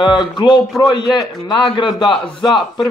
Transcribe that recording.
Glow Pro je nagrada za prvi